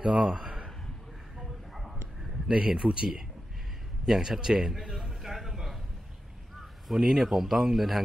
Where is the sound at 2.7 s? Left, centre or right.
Right.